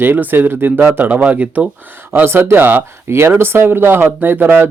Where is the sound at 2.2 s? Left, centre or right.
Right.